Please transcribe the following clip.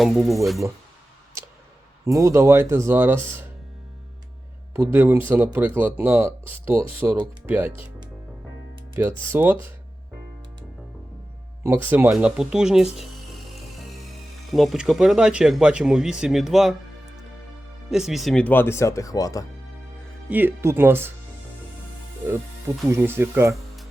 Вам було видно. Ну, давайте зараз подивимося, наприклад, на 145 500. Максимальна потужність. Кнопочка передачі, як бачимо, 8,2, десь 8,2 Вт. І тут у нас потужність, яка